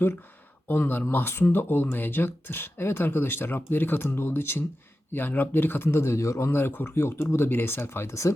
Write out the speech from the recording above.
Onlar mahzun da olmayacaktır. Evet arkadaşlar, Rableri katında olduğu için, yani Rableri katında da diyor, onlara korku yoktur. Bu da bireysel faydası.